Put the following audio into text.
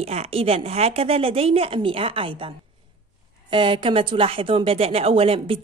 إذا هكذا لدينا 100 أيضا. كما تلاحظون بدأنا أولا.